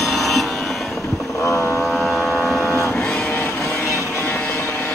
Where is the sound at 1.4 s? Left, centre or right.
Left.